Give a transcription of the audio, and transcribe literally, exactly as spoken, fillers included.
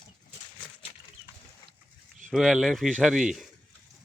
সোহেলের fishery.